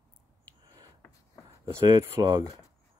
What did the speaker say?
The third flag.